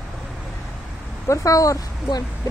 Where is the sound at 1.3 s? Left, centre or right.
Left.